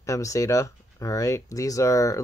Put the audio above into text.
mSATA. Alright, these are